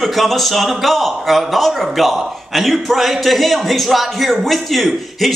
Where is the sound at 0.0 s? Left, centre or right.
Centre.